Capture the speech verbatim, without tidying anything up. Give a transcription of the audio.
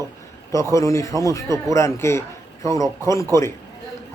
তখন উনি সমস্ত কোরআনকে সংরক্ষণ করে।